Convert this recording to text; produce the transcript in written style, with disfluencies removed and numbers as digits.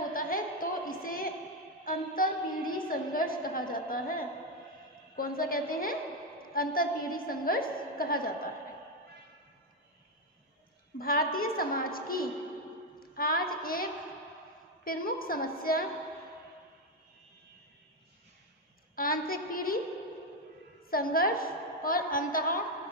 होता है तो इसे अंतरपीढ़ी संघर्ष कहा जाता है। कौन सा कहते हैं? अंतरपीढ़ी संघर्ष कहा जाता है। भारतीय समाज की आज एक प्रमुख समस्या आंतरिक पीढ़ी संघर्ष और अंतः।